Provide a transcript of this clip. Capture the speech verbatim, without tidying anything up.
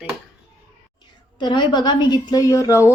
तर हय बघा, मी घेतलं यो रवो.